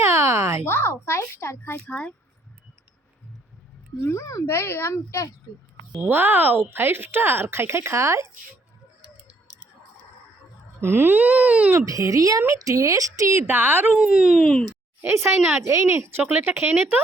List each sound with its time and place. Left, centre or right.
0.0 s a sound: right
0.7 s a child's voice: left
1.9 s speech: centre
4.0 s speech: left
4.5 s a child's voice: left
6.0 s speech: right
10.8 s a sound: right
11.9 s speech: right
13.5 s a sound: right
14.0 s speech: centre
14.3 s speech: centre
15.0 s speech: right
15.6 s speech: right
16.2 s a sound: right